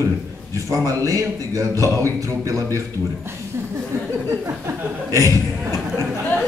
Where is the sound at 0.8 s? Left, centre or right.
Right.